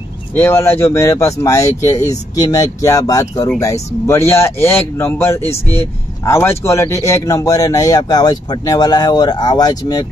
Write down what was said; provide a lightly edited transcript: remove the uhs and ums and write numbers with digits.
ये वाला जो मेरे पास माइक है इसकी मैं क्या बात करूं गाइस, बढ़िया एक नंबर, इसकी आवाज़ क्वालिटी एक नंबर है, नहीं आपका आवाज़ फटने वाला है और आवाज़ में।